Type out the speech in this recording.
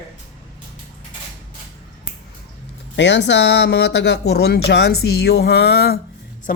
Ayan sa mga taga Coron dyan, see you ha. Sa